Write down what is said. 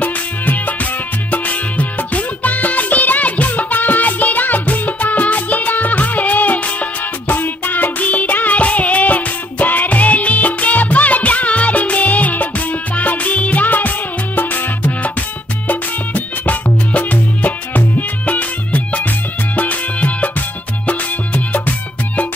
झुमका गिरा, झुमका गिरा, झुमका गिरा है, झुमका गिरा रे बरेली के बाजार में, झुमका गिरा रे।